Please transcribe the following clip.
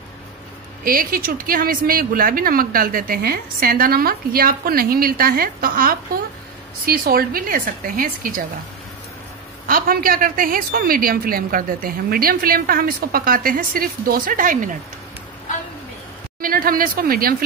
एक ही चुटकी हम इसमें ये गुलाबी नमक डाल देते हैं, सेंधा नमक। ये आपको नहीं मिलता है तो आप सी सॉल्ट भी ले सकते हैं इसकी जगह। अब हम क्या करते हैं, इसको मीडियम फ्लेम कर देते हैं। मीडियम फ्लेम पर हम इसको पकाते हैं सिर्फ 2 से 2.5 मिनट। हमने इसको मीडियम।